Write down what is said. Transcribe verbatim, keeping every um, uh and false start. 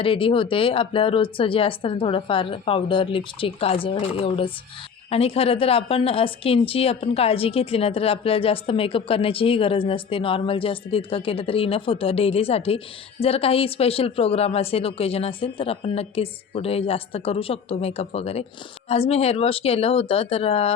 Ready होते. आपलं रोजचं जे असतं ना थोडंफार पावडर, लिपस्टिक, काजळ, हे एवढंच. आणि खरं तर आपण स्किनची आपण काळजी घेतली ना, तर आपल्याला जास्त मेकअप करण्याचीही गरज नसते. नॉर्मल जे असतं तितकं केलं तरी इनफ होतं डेलीसाठी. जर काही स्पेशल प्रोग्राम असेल, ओकेजन असेल, तर आपण नक्कीच पुढे जास्त करू शकतो मेकअप वगैरे. आज मी हेअर वॉश केलं होतं तर.